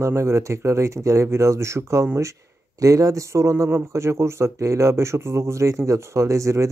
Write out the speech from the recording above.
Göre tekrar reytingleri biraz düşük kalmış. Leyla dizisi oranlarına bakacak olursak Leyla 5.39 reytingde totalde zirvede.